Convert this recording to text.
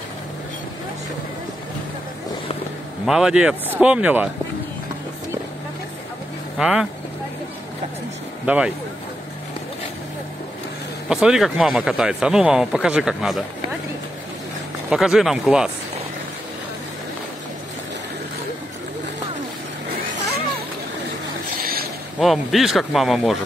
Молодец, вспомнила? А? Давай. Посмотри, как мама катается. А ну, мама, покажи, как надо. Смотри. Покажи нам класс. О, видишь, как мама может?